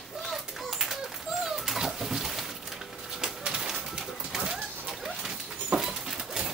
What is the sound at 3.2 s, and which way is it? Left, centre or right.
Bird, centre.